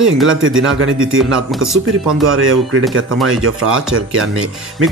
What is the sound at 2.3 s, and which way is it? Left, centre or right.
A man's voice, right.